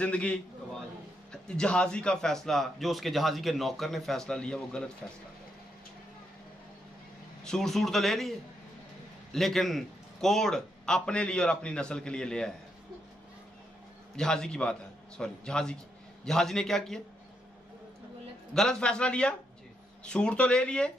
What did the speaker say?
जिंदगी। जहाजी का फैसला, जो उसके जहाजी के नौकर ने फैसला लिया, वो गलत फैसला था। सूट तो ले लिए, लेकिन कोढ़ अपने लिए और अपनी नस्ल के लिए ले आया है। जहाजी की बात है, सॉरी जहाजी की। जहाजी ने क्या किया? गलत फैसला लिया, सूट तो ले लिए।